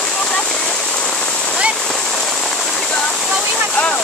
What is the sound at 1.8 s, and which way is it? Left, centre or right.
Rain, centre.